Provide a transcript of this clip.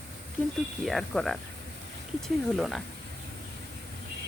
কিন্তু কি আর করার, কিছুই হলো না।